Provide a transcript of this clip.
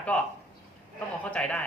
ก็พอเข้าใจได้